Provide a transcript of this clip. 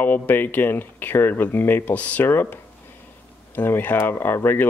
Bacon cured with maple syrup. And then we have our regular